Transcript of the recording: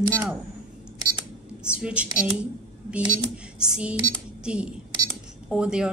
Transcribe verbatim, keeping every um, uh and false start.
Now, switch A, B, C, D, all their.